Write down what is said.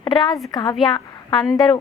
రాజ్, కావ్య అందరూ.